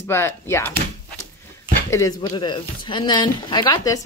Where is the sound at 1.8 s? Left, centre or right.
Centre.